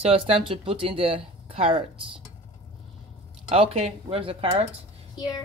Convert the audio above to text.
So it's time to put in the carrots. Okay, where's the carrot? Here.